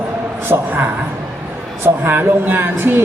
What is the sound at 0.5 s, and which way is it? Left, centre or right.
Speech, right.